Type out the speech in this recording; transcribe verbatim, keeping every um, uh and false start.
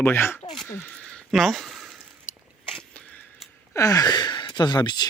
Bo ja. No. Ech, co zrobić?